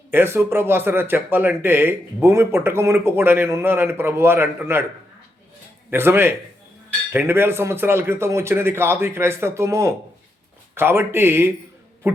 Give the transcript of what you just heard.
యేసు ప్రభు అసలు చెప్పాలంటే భూమి పుట్టక మునుపు కూడా నేను ఉన్నానని ప్రభువారు అంటున్నాడు. నిజమే, 2000 సంవత్సరాల క్రితం వచ్చినది కాదు ఈ క్రైస్తత్వము. కాబట్టి.